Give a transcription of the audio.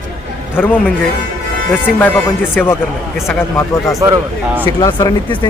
धर्म म्हणजे रसिंग मायबापांची सेवा करणं हे सगळ्यात महत्त्वाचं असतं. शिकला सरांनी तीच.